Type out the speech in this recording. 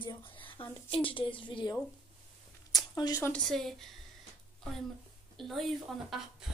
And in today's video, I just want to say I'm live on an app.